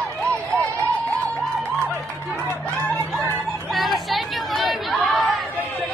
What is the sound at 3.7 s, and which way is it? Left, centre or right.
Chatter, centre.